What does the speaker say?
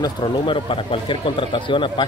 Nuestro número para cualquier contratación a